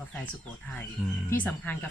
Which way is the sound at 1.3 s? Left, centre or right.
Centre.